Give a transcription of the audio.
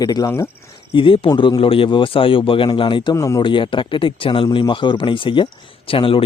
கேட்டுக்கலாங்க. இதே போன்று உங்களுடைய விவசாய உபகரணங்கள் அனைத்தும் நம்மளுடைய Tractor Tech channel மூலியமாக விற்பனை செய்ய சேனலுடைய